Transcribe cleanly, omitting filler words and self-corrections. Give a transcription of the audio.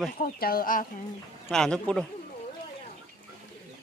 Nqa ntub pub dua.